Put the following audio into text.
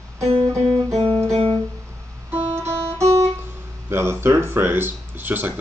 Now the third phrase is just like the